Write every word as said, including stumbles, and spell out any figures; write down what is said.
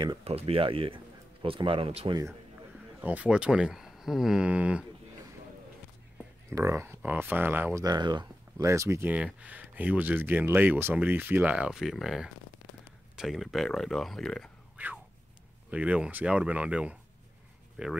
Ain't supposed to be out yet. Supposed to come out on the twentieth. On four twenty. Hmm. Bro, uh, Fine Line was down here last weekend, and he was just getting laid with some of these Fila outfit, man. Taking it back right there. Look at that. Whew. Look at that one. See, I would have been on that one. That